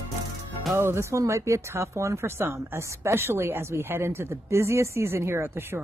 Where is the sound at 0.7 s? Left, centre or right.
Right.